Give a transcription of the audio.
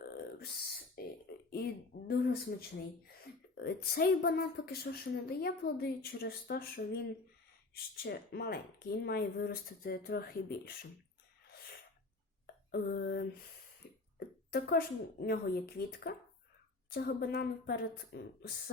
І дуже смачний. Цей банан поки що ще не дає плоди через те, що він ще маленький, він має виростити трохи більше. Також в нього є квітка цього банану перед.